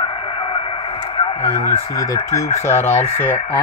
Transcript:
And you see the tubes are also